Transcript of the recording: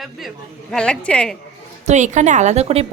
ভালো লাগছে। তো এখানে আলাদা করে।